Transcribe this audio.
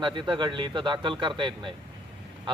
तिथं घडली तर दाखल करता येत नाही.